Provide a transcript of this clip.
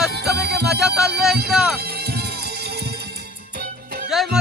मस्तपैकी मजा चालली आहे इकडं. जय.